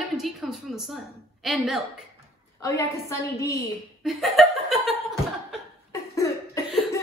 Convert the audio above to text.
Vitamin D comes from the sun. And milk. Oh yeah, because Sunny D.